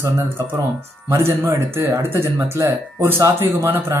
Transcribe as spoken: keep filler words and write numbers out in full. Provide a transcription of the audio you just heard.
சொன்னதுக்கு அப்புறம் மறுஜென்மம் எடுத்து அடுத்த ஜென்மத்துல ஒரு சாத்வீகமான பிராணி.